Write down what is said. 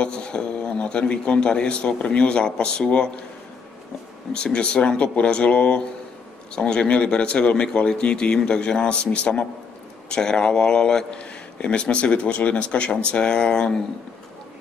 Na ten výkon tady z toho prvního zápasu a myslím, že se nám to podařilo. Samozřejmě Liberec je velmi kvalitní tým, takže nás místama přehrával, ale i my jsme si vytvořili dneska šance a